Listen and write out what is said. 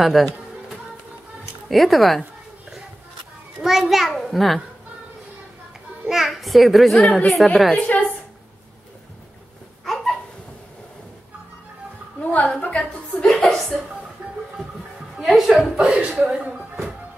Надо. Этого? На. На. Всех друзей надо собрать. Сейчас. Ну ладно, пока тут собираешься. Я еще одну подушку возьму.